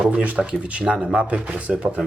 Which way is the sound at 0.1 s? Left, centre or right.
Right.